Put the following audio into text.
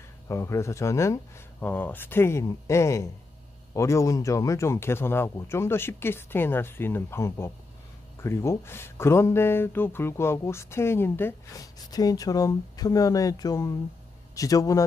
그래서 저는 스테인의 어려운 점을 좀 개선하고 좀 더 쉽게 스테인할 수 있는 방법, 그리고 그런데도 불구하고 스테인인데 스테인처럼 표면에 좀 지저분한